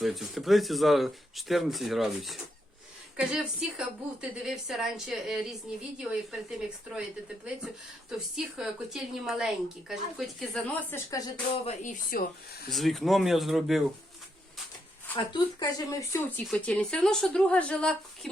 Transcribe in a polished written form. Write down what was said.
В теплиці зараз 14 градусів. Каже, всіх був, ти дивився раніше різні відео, як перед тим, як строїти теплицю, то всіх котельні маленькі. Каже, тако тільки заносиш, каже, дрова і все. З вікном я зробив. А тут, каже, ми все в цій котельні. Все одно, що друга жила.